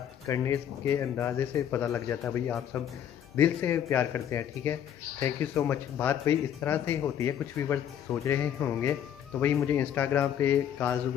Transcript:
करने के अंदाजे से पता लग जाता है भाई आप सब दिल से प्यार करते हैं, ठीक है। Thank you so much. बात भाई इस तरह से होती है, कुछ व्यूवर्स सोच रहे होंगे तो भाई मुझे इंस्टाग्राम पे कॉल्स।